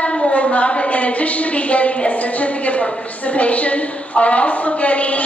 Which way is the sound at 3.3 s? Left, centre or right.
Left.